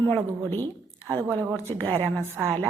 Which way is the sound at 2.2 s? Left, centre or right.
Right.